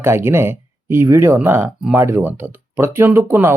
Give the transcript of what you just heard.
ಈ ವಿಡಿಯೋನ ಮಾಡಿರುವಂಥದ್ದು. ಪ್ರತಿಯೊಂದಕ್ಕೂ ನಾವು.